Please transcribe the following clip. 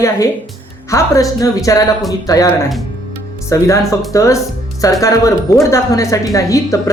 आहे? हा प्रश्न विचारायला कोणी तयार नाही. संविधान फक्त सरकारवर बोट दाखवण्यासाठी नाही, तर.